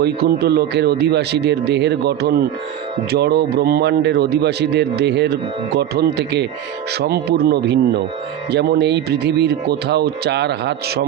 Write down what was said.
বৈকুণ্ঠ লোকের অধিবাসীদের দেহের গঠন জড় ব্রহ্মাণ্ডের অধিবাসীদের দেহের গঠন থেকে সম্পূর্ণ ভিন্ন। যেমন এই পৃথিবীর কোথাও 4 হাত।